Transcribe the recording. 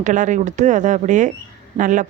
கிளறி கொடுத்து அதை அப்படியே நல்லா.